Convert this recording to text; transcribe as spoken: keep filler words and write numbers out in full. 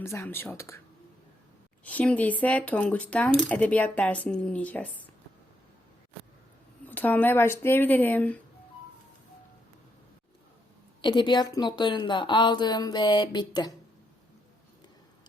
Almış olduk. Şimdi ise Tonguç'tan edebiyat dersini dinleyeceğiz. Not almaya başlayabilirim. Edebiyat notlarını da aldım ve bitti.